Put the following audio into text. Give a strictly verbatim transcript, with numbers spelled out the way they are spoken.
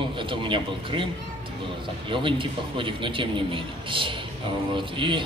Это у меня был Крым, это был так легонький походик, но тем не менее. Вот. И